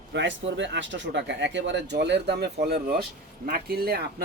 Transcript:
Price পড়বে 800 টাকা, একেবারে জলের দামে ফলের রস। না কিনলে আপনার।